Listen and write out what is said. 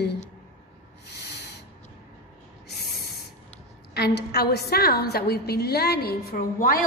F, S. And our sounds that we've been learning for a while.